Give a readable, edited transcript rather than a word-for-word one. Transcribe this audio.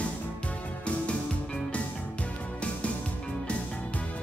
(no speech)